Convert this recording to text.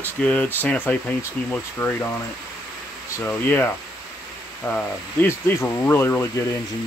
Looks good. Santa Fe paint scheme looks great on it. So yeah, these were really, really good engines.